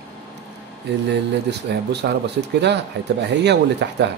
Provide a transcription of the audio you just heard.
بص على بسيط كده، هتبقى هي واللي تحتها.